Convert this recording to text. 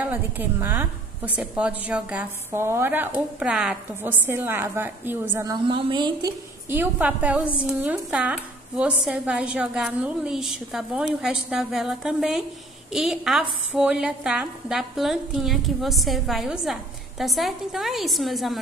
De queimar, você pode jogar fora. O prato você lava e usa normalmente. E o papelzinho, tá? Você vai jogar no lixo, tá bom? E o resto da vela também. E a folha, tá? Da plantinha que você vai usar, tá certo? Então é isso, meus amores.